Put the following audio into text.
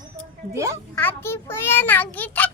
দিয়ে? হাতি ফুয়ে নাগিতে।